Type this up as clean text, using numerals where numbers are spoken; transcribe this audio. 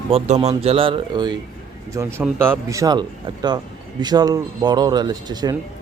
বর্ধমান জেলার ওই জংশনটা বিশাল, একটা বিশাল বড় রেল স্টেশন।